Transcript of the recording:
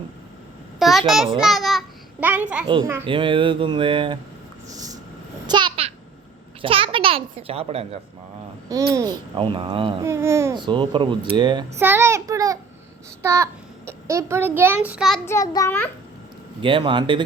టోటైస్ లాగా డాన్స్ చేస్తున్నా. ఏమేదవుతుంది? చేప, చేప డాన్స్. చేప డాన్స్ చేస్తున్నా? అవునా, సూపర్ బుజ్జి. సరే, ఇప్పుడు గేమ్ స్టార్ట్ చేద్దామా? గేమ్ అంటే ఇది.